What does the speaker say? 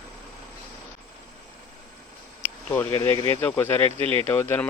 Toll gate దగ్గర అయితే ఒక్కోసారి అయితే లేట్ అవుద్ది అనమాట.